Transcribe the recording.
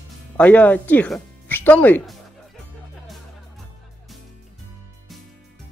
А я тихо, в штаны.